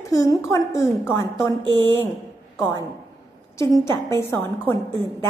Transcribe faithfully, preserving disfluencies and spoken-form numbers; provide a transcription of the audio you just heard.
ถึงคนอื่นก่อนตนเองก่อน จึงจะไปสอนคนอื่นได้